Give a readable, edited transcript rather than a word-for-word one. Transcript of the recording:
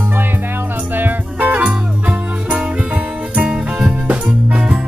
Laying down up there.